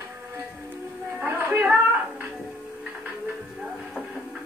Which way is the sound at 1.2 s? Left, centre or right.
Right.